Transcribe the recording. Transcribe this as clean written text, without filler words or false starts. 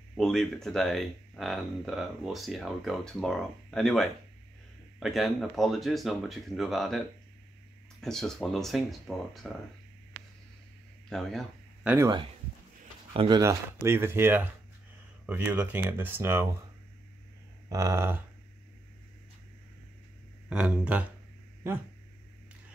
We'll leave it today and we'll see how we go tomorrow. Anyway, again, apologies, not much you can do about it. It's just one of those things, but there we go. Anyway, I'm going to leave it here with you looking at the snow. And yeah.